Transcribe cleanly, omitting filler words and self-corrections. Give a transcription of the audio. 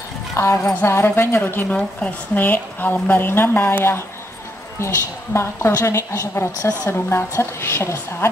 A zároveň rodinu kresny Almerina Mája, jež má kořeny až v roce 1760.